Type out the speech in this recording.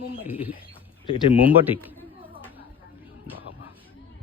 এটা মোমবাটিক। বাবা।